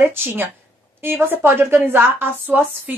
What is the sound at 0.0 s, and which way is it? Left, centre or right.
A woman's voice, right.